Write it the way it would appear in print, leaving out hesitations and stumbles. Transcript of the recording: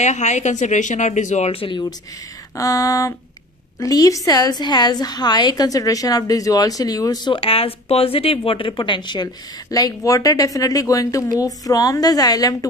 A high concentration of dissolved solutes. Leaf cells has high concentration of dissolved solutes, so as positive water potential, like water definitely going to move from the xylem.